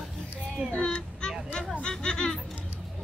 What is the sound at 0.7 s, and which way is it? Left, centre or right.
Speech, left.